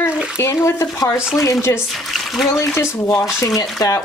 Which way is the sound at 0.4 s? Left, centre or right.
Left.